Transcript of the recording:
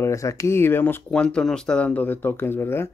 Aquí y vemos cuánto nos está dando de tokens, ¿verdad?